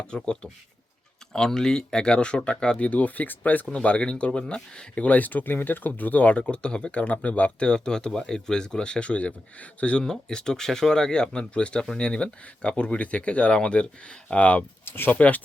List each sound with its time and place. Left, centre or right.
0.0 s speech: centre
3.7 s speech: centre
5.0 s speech: left
14.8 s speech: left